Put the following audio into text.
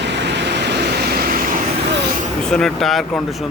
পিছনের tyre condition.